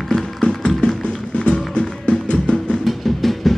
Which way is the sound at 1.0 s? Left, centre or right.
Left.